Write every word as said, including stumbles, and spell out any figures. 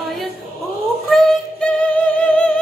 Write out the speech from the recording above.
Oh, great.